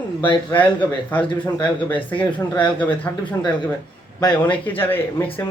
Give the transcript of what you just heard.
ভাই ট্রায়াল কবে, first division trial কবে, second division trial কবে, third division trial কবে? ভাই অনেকেই যারা ম্যাক্সিমাম।